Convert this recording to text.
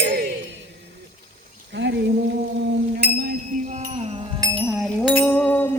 Hari ओम नमः शिवाय, हरि ओम.